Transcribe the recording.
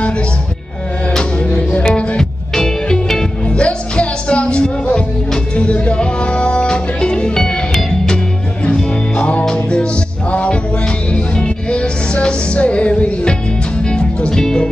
The sky. Let's cast our trouble to the dark. All this sorrow ain't necessary, 'cause we go.